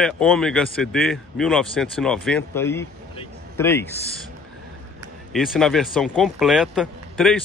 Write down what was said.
Ômega CD 1993. Esse na versão completa, 3.